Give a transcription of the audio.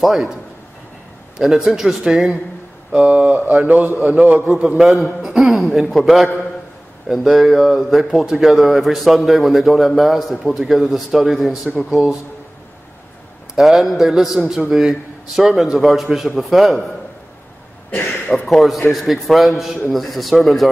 Fight. And it's interesting, I know a group of men in Quebec, and they pull together every Sunday when they don't have Mass, they pull together to study the encyclicals, and they listen to the sermons of Archbishop Lefebvre. Of course, they speak French, and the sermons are